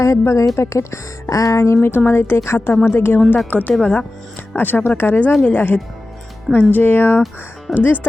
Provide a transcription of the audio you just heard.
आहेत बघा हे पॅकेट. आणि मी तुम्हाला इथे एक हातामध्ये घेऊन दाखवते बघा, अशा प्रकारे झालेले आहेत. म्हणजे दिसत.